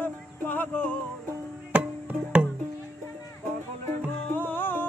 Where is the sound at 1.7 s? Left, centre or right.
Centre.